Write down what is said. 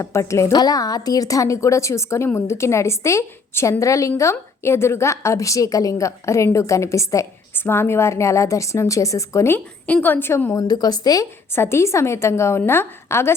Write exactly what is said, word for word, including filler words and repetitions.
చెప్పట్లేదు. అలా ఆ తీర్థాన్ని కూడా చూసుకొని ముందుకి నడిస్తే చంద్రలింగం, ఎదురుగా అభిషేకలింగం రెండు కనిపిస్తాయి. స్వామివారిని అలా దర్శనం చేసేసుకొని ఇంకొంచెం ముందుకొస్తే సతీ సమేతంగా ఉన్న అగ.